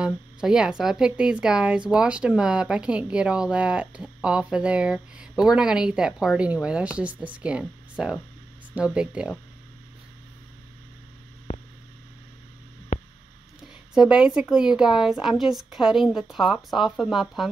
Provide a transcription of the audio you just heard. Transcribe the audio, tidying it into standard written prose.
So yeah, so I picked these guys, washed them up. I can't get all that off of there, but we're not going to eat that part anyway. That's just the skin, so it's no big deal. So basically, you guys, I'm just cutting the tops off of my pumpkin.